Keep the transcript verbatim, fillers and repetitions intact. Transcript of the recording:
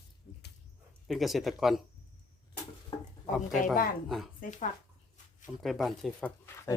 เป็นเกษตรกร ออมไก่บ้าน อ่ะ ใส่ฝัก ออมไก่บ้านใช้ฟักใส่